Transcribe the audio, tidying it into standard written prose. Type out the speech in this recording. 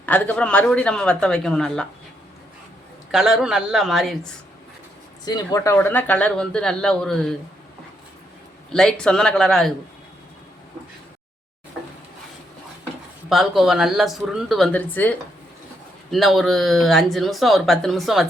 அதுக்கப்புறம் மறுபடியும் நம்ம வற்ற வைக்கணும். நல்லா கலரும் நல்லா மாறிடுச்சு. சீனி போட்ட உடனே கலர் வந்து நல்லா ஒரு லைட் சந்தன கலராக ஆகுது. பால்கோவா நல்லா சுருண்டு வந்துருச்சு. இன்னும் ஒரு 5 நிமிஷம் ஒரு 10 நிமிஷம்.